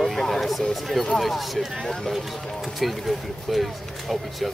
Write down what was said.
So it's a good relationship, just continue to go through the plays and help each other.